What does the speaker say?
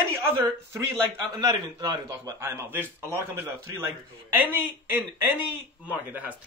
Any other three-legged, I'm not even talking about IML. There's a lot of companies that are three-legged. In any market that has